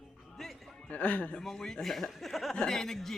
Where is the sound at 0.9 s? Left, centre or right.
Left.